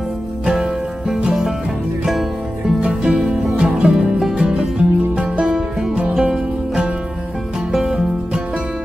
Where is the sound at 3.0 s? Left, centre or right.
Centre.